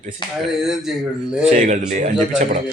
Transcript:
ఆయన ఏదైనా చేయగలడులే. చేయగలడులే అని చెప్పి చెప్పడం.